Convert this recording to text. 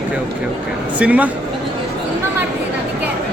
Okay, cinema. Cinema ಮಾಡ್ತಿದ್ದೀನಿ ಅದಕ್ಕೆ.